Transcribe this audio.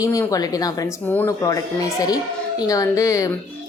Premium quality தான் friends. மூணு ப்ராடக்ட்டுமே சரி. நீங்கள் வந்து.